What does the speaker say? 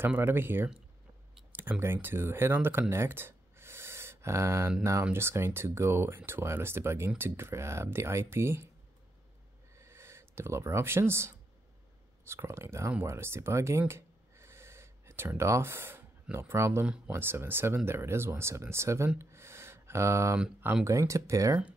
Come right over here. I'm going to hit on the connect, and now I'm just going to go into wireless debugging to grab the IP. Developer options, scrolling down, wireless debugging, it turned off, no problem. 177, there it is, 177. I'm going to pair.